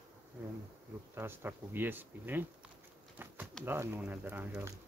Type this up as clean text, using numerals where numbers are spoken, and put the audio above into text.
Avem lupta asta cu viespile, dar nu ne deranjează.